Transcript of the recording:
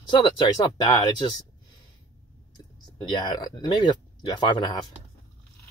It's not that, sorry, it's not bad. It's just, yeah, maybe a 5.5.